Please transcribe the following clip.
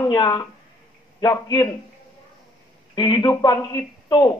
Yakin kehidupan itu.